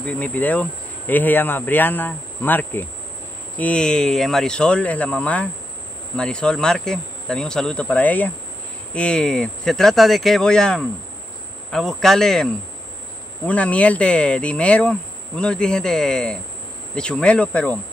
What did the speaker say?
Mi video, ella se llama Briana Márquez. Y Marisol es la mamá, Marisol Márquez, también un saludito para ella. Y se trata de que voy a buscarle una miel de dimero. Unos dicen de chumelo, pero